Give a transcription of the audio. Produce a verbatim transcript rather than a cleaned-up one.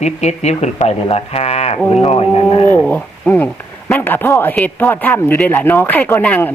สิบเจ็ดสิบขึ้นไปนี่ล่ะค่ะผืนน้อยนั่นน่ะ โอ้อืมมันก็พ่อเฮ็ดพ่อทำอยู่ได้ล่ะเนาะใครก็นั่ง